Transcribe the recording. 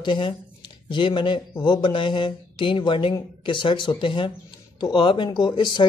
हैं। ये मैंने वो बनाए हैं, 3 वाइंडिंग के सेट्स होते हैं। तो आप इनको इस साइड।